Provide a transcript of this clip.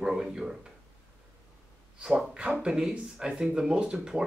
Grow in Europe. For companies, I think the most important